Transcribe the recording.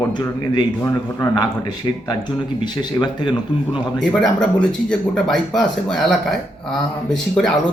পর্যটন কেন্দ্রে এই ধরনের ঘটনা না ঘটে, তার জন্য কি বিশেষ এবার থেকে নতুন কোনো ভাবনা? এবারে আমরা বলেছি যে গোটা বাইপাস এবং এলাকায় বেশি করে আলো।